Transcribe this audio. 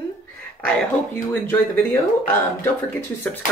I hope you enjoy the video. Don't forget to subscribe.